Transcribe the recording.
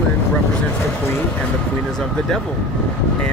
Represents the queen, and the queen is of the devil.